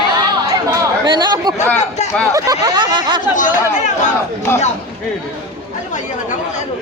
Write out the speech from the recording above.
ဘယ်နာ။